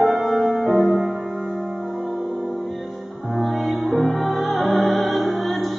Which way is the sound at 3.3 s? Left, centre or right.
Centre.